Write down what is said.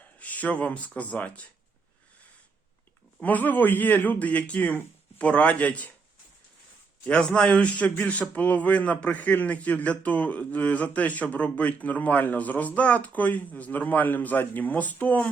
Що вам сказати? Можливо, є люди, які порадять. Я знаю, що більше половина прихильників за те, щоб робити нормально з роздаткою, з нормальним заднім мостом.